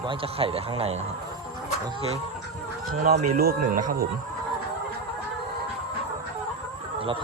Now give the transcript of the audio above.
ว่าจะไข่แต่ข้างในนะฮะ โอเค ข้างนอกมีลูกหนึ่งนะครับผม เรา